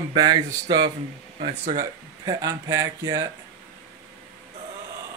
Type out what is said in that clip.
Bags of stuff, and I still got unpacked yet.